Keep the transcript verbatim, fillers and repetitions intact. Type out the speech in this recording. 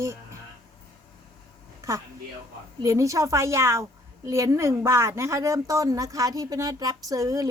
ค่ะ เหรียญนี้ช่อฟ้ายาว เหรียญหนึ่งบาทนะคะ เริ่มต้นนะคะที่ป้านาฏรับซื้อ